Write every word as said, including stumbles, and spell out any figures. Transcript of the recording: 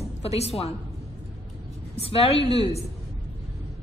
For this one, it's very loose.